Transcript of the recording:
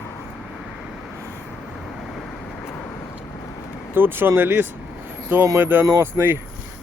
Тут що не ліс, то медоносний.